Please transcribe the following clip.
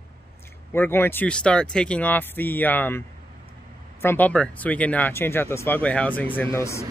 We're going to start taking off the front bumper so we can change out those foglight housings and those